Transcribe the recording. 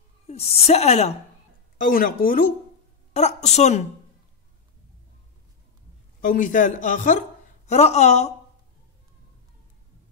سأل، أو نقول رأس، أو مثال آخر رأى.